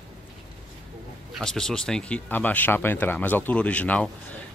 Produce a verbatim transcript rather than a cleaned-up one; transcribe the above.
As pessoas têm que abaixar para entrar, mas a altura original.